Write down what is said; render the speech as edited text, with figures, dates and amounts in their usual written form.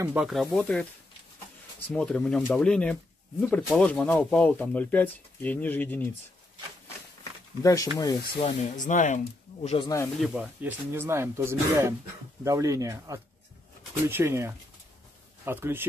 Бак работает. Смотрим в нем давление. Ну, предположим, она упала там 0,5 и ниже единицы. Дальше мы с вами знаем, уже знаем, либо, если не знаем, то замеряем давление от включения, отключения.